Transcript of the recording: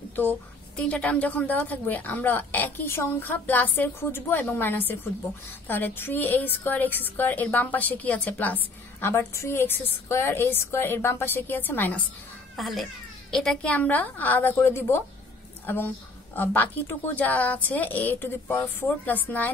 তো তিনটা টার্ম যখন দেওয়া থাকবে, আমরা একই সংখ্যা প্লাসের খুঁজবো এবং মাইনাসের খুঁজবো। তাহলে three a square x square এর বাম পাশে কি আছে? প্লাস। আবার three x square a square এর বাম পাশে কি আছে? মাইনাস। তাহলে এটাকে আমরা আলাদা করে দিব এবং বাকিটুকু যা আছে, a to the power four plus nine।